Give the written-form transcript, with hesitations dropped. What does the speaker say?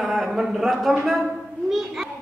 من رقم 100.